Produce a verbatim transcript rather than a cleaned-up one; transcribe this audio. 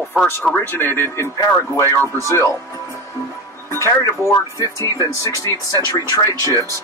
First originated in Paraguay or Brazil. Carried aboard fifteenth and sixteenth century trade ships.